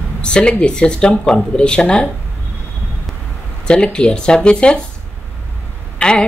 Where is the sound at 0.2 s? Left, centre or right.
Centre.